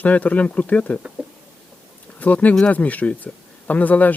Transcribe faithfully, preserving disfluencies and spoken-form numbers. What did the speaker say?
Починаєте рулем крутити, золотник вже зміщується. Там не залежить.